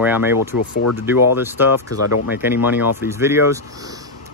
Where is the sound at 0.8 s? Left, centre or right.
Left.